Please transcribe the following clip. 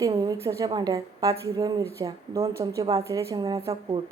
ते मी मिक्सरच्या भांड्यात 5 हिरव्या मिरच्या, 2 चमचे भाजलेल्या शेंगदाण्याचा कूट.